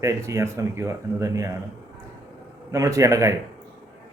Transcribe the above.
ചെയ്യാൻ ശ്രമിക്കുക എന്ന് തന്നെയാണ് നമ്മൾ ചെയ്യേണ്ട കാര്യം.